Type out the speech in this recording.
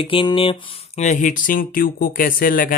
लेकिन heat sink tube को कैसे लगाएं।